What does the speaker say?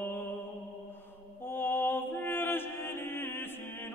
O Virginis.